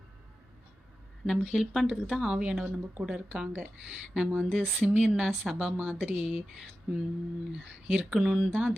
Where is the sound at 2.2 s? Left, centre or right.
Centre.